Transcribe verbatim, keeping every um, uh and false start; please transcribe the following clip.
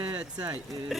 Цей. Е,